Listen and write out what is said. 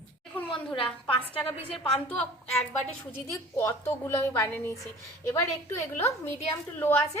দেখুন বন্ধুরা, 5 টাকা পিসের পান্তুয়া এক বাটি সুজি দিয়ে কতগুলো আমি বানিয়ে নিয়েছি। এবার একটু এগুলো medium to low আছে।